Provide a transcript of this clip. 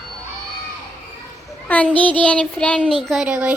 અને દીદી એની ફ્રેન્ડની ઘરે ગઈ.